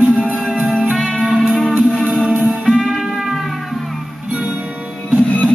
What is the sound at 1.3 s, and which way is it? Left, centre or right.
Music, centre.